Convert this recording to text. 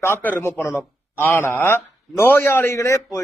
Doctor remove பண்ணணும். ஆனா நோயாளிகளே போய்.